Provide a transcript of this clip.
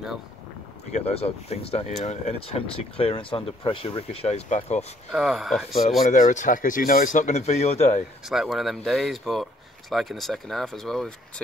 You get those other things, don't you? An attempted clearance under pressure ricochets back off one of their attackers. You know it's not going to be your day. It's like one of them days, but it's like in the second half as well. With